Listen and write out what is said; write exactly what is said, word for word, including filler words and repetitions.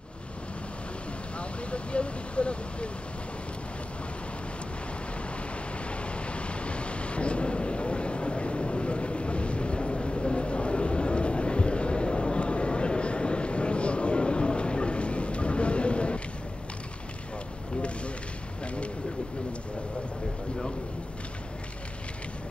आपने तो किया भी डिजिटल है।